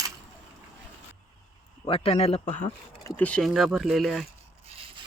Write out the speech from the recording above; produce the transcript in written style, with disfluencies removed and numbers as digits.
वाटाण्याला पहा किती शेंगा भरलेल्या आहे.